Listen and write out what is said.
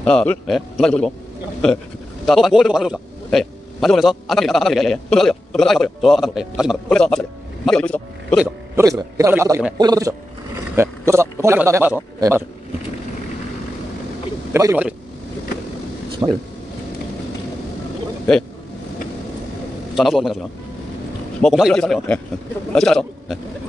하나, 둘, 예. 중간에 조지고. 예. 자, 또 그걸 들고 만져봅시다. 예. 만져보면서 안감이, 안감, 예. 좀 더 가세요. 좀 더 가세요. 저 안감, 예. 다시 막. 그래서 맞춰요. 마개 어디 있어? 요쪽에 있어. 요쪽에 있어요. 괜찮아요. 앞으로 가기 때문에 고개 좀 더 치죠. 예. 요쪽에서 콩을 만든 다음에 말아서. 예, 말아서. 네, 마개 좀 말아줘. 마개를. 예. 자, 나오시고, 나오시고. 뭐, 공장이 이렇게 있었네요. 예. 아, 진짜 알죠? 예.